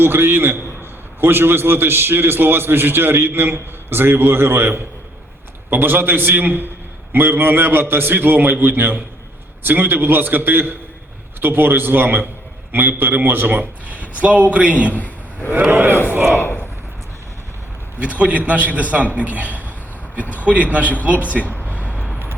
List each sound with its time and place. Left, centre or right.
0.0 s a man's voice: right
15.6 s a man's voice: right
16.0 s battle cry: right
18.0 s a man's voice: right
21.4 s a sound: left
21.8 s vehicle: left